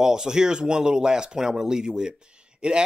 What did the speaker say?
So here's one little last point I want to leave you with. It